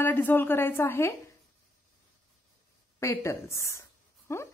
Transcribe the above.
Dissolve करायचं आहे? Petals.